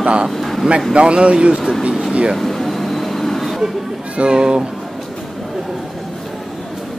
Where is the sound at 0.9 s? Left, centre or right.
Right.